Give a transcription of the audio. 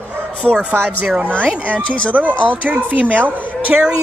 4509, and she's a little altered female. Terry.